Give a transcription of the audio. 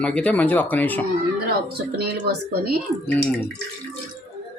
మగ్గితే మంచిది. ఒక్క నిమిషం. ఇందులో ఒక చుక్క నీళ్ళు పోసుకొని.